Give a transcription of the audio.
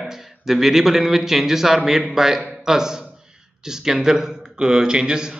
The variable in which changes are made by us, जिसके अंदर changes.